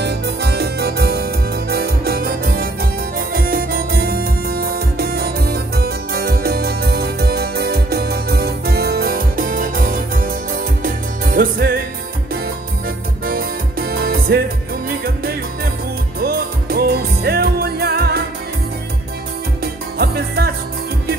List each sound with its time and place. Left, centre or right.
0.0 s music: right
13.2 s music: right
19.6 s music: right